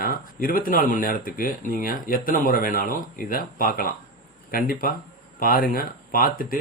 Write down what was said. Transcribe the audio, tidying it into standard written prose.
24 மணி நேரத்துக்கு நீங்கள் எத்தனை முறை வேணாலும் இதை பார்க்கலாம். கண்டிப்பாக பாருங்கள். பார்த்துட்டு.